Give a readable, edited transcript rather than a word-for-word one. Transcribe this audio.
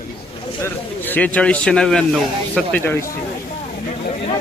4699, 4700.